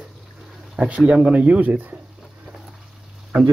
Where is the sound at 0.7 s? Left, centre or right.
Centre.